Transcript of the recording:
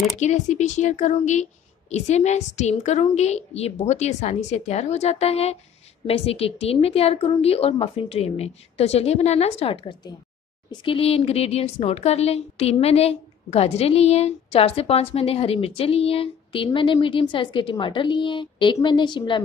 की recipe share करूंगी। इसे मैं स्टीम करूंगी। ये बहुत ही आसानी से तैयार हो जाता है। मैं इसे केक टीन में तैयार करूंगी और मफिन ट्रे में। तो चलिए बनाना स्टार्ट करते हैं। इसके लिए इंग्रेडिएंट्स नोट कर लें। 3 मैंने गाजरें ली हैं, 4 से 5 मैंने हरी मिर्चें ली हैं, 3 मैंने मीडियम साइज़ के टमाटर लिए हैं, 1 मैंने शिमला।